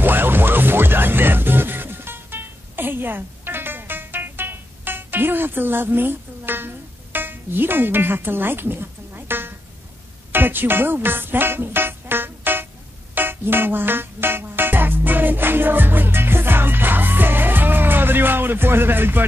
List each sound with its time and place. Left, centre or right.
0.0 s music: right